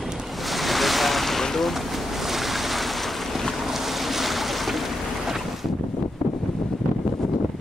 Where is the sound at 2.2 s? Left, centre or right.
Centre.